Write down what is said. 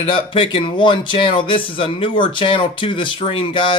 Ended up picking one channel. This is a newer channel to the stream, guys.